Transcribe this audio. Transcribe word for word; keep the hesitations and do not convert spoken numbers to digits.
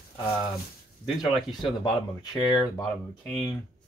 Um, these are like you see on the bottom of a chair, the bottom of a cane.